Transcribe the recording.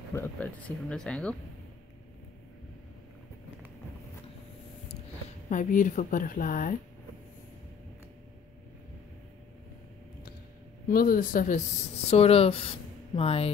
Well, it's better to see from this angle. My beautiful butterfly. Most of this stuff is sort of my